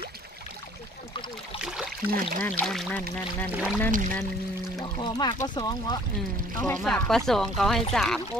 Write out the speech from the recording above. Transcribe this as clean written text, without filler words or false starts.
นั่น นั่น นั่น ขอมากกว่าสองเหรอ ขอมากกว่าสอง เขาให้สาม โอ